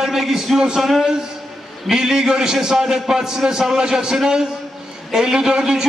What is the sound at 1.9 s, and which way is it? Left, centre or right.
A man's voice, centre.